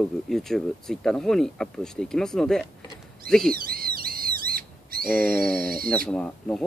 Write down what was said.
グ、YouTube、Twitter の方にアップしていきますので、ぜひ、皆様の方。